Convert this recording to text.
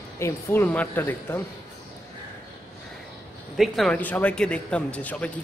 এই ফুল মাঠটা দেখতাম, দেখতাম আর কি, সবাইকে দেখতাম যে সবাই কি।